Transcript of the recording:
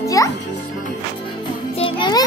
Çekmeme.